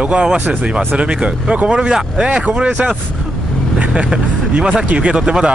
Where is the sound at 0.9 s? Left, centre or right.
Right.